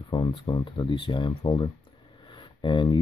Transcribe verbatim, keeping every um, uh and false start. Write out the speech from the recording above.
Phones go into the D C I M folder, and you.